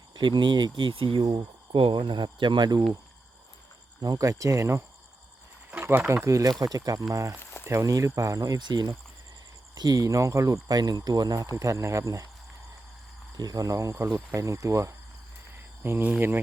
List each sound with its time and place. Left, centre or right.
0.1 s speech: right
4.0 s speech: right
5.8 s speech: right
6.2 s speech: right
8.5 s speech: right
10.1 s speech: right
11.5 s speech: right
13.3 s speech: right
15.8 s speech: right